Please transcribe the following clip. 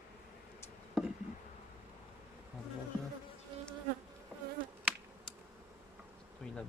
Na dworze. Tu ile?